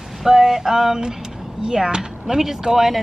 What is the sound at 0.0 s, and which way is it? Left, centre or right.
Speech, centre.